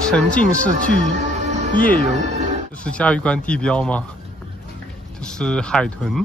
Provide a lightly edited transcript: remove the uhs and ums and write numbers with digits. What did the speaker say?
沉浸式剧夜游，这是嘉峪关地标吗？这是海豚。